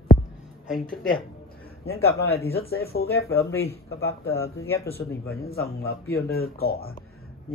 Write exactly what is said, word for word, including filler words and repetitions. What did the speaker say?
Hình thức đẹp. Những cặp này thì rất dễ phối ghép về âm ly, các bác cứ ghép cho Xuân Đình vào những dòng Pioneer cỏ.